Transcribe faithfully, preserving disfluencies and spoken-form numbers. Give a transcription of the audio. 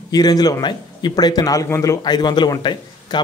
ఈ రేంజ్లో ఉన్నాయి. ఇప్పుడైతే నాలుగు వందలు ఐదు వందలు ఉంటాయి.